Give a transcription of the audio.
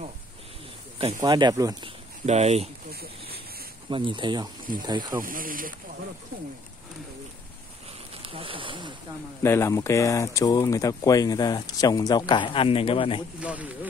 Cảnh quá đẹp luôn. Đây. Các bạn nhìn thấy không? Nhìn thấy không? Đây là một cái chỗ người ta quay, người ta trồng rau cải ăn này các bạn này.